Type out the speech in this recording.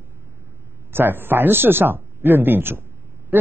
在凡事上认定主。